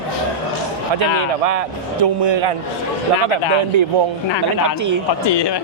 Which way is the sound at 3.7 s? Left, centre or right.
Right.